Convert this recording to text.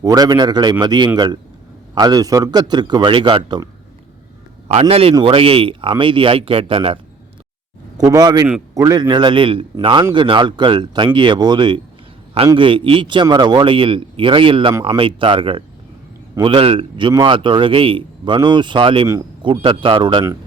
உறவினர்களை மதியுங்கள், அது சொர்க்கத்திற்கு வழிகாட்டும். அண்ணலின் உரையை அமைதியாய் கேட்டனர். குபாவின் குளிர் நிழலில் 4 நாட்கள் தங்கியபோது அங்கு ஈச்சமர ஓலையில் இறையில்லம் அமைத்தார்கள். முதல் ஜும்மா தொழுகை பனு சாலிம் கூட்டத்தாருடன்.